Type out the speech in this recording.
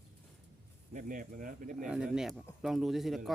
แนบๆแล้วนะเป็นแนบๆ แนบๆลองดูสิแล้วก็